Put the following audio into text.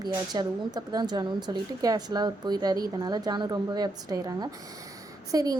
ஆச்சு, அது உன் தப்பு தான் ஜானுன்னு சொல்லிட்டு கேஷுவலாக அவர் போயிடுறாரு. இதனால் ஜானு ரொம்பவே அப்செட் ஆயிடுறாங்க. சரி.